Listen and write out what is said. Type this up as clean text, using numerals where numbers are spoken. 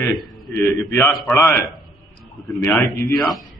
इतिहास पढ़ा है तो फिर न्याय कीजिए आप।